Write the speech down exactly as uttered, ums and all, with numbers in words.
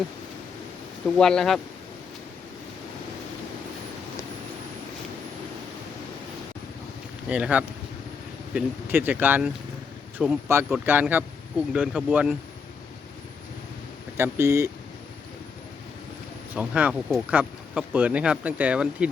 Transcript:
ทุกวันแล้วครับ นี่แหละครับ เป็นเทศกาล ชมปรากฏการณ์ครับ กุ้งเดินขบวน ประจำปี สองห้าหกหก ครับ ก็เปิดนะครับ ตั้งแต่วันที่